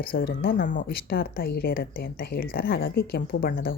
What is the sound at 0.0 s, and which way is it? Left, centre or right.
Speech, left.